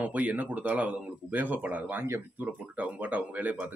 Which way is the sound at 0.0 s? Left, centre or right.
Right.